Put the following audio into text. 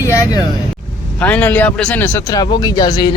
Finally આપણે છે ને સથરા પોગી જશે.